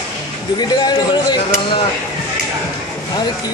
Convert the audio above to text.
Joget dengan anak kay. Sekarang lah. Ada.